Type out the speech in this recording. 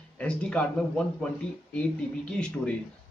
SD card में 128 TB की storage.